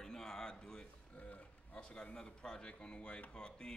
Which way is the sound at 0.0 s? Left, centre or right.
Centre.